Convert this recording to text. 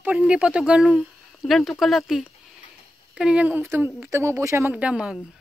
Hindi pa to ganito kalaki. Kaninang tumubo siya magdamag.